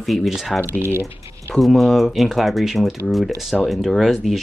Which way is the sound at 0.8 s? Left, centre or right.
Right.